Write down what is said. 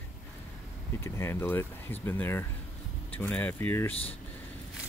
He can handle it. He's been there 2.5 years.